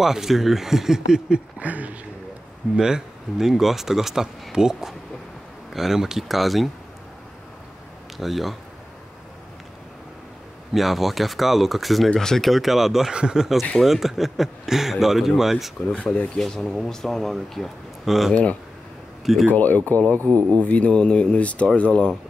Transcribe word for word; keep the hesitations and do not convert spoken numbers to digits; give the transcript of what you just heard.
After. Né? Nem gosta, gosta pouco. Caramba, que casa, hein? Aí, ó. Minha avó quer ficar louca com esses negócios aqui, é o que ela adora. As plantas. Da hora Aí, quando demais. Eu, quando eu falei aqui, ó, só não vou mostrar o nome aqui, ó. Ah. Tá vendo? Eu, Que que... colo, eu coloco o vídeo no, no, no Stories, ó lá, ó.